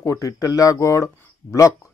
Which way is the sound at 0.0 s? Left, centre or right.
Left.